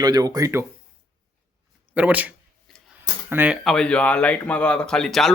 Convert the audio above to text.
જેવો ઘઈટો, બરોબર છે. અને હવે જો આ લાઇટમાં તો આ ખાલી ચાલુ.